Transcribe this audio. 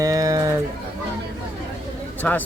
છાશ.